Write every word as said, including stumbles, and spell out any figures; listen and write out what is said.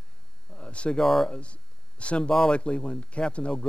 uh, cigar uh, symbolically when Captain O'Grady.